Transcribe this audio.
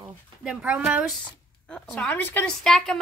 Than promos. Uh-oh. So I'm just going to stack them.